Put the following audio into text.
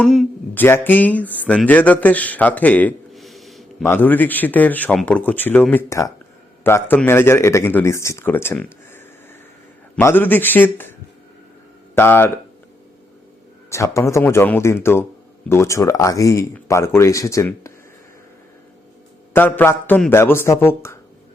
জ্যাকি সঞ্জয় দত্তের সাথে মাধুরী দীক্ষিতের সম্পর্ক ছিল মিথ্যা। প্রাক্তন ম্যানেজার এটা কিন্তু নিশ্চিত করেছেন। মাধুরী দীক্ষিত তার 56তম জন্মদিন তো 2 বছর আগেই পার করে এসেছেন। তার প্রাক্তন ব্যবস্থাপক।